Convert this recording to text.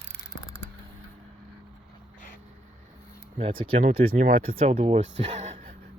Це тягнути, знімати, це удовольствие.